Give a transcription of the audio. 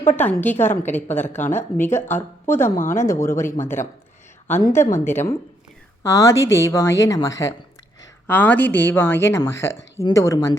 அங்கீகாரம் கிடைப்பதற்கான மிக அற்புதமான அந்த ஒருவரி மந்திரம். அந்த மந்திரம் ஆதி தேவாய நமக, ஆதி தேவாய நமக. இந்த ஒரு மந்திரம்.